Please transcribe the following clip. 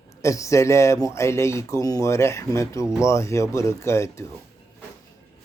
Assalamu alaikum warahmatullahi wabarakatuh.